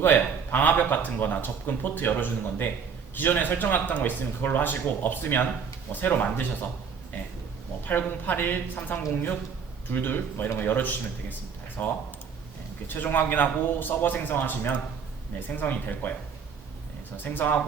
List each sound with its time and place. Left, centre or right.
0.0 s a man's voice: left
7.9 s a man's voice: left
17.2 s a man's voice: left